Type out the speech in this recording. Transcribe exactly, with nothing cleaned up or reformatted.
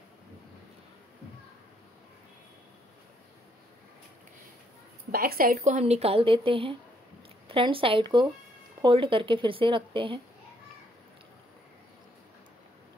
Back side को हम निकाल देते हैं, फ्रंट साइड को फोल्ड करके फिर से रखते हैं।